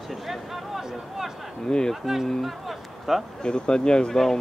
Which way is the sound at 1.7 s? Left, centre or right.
Centre.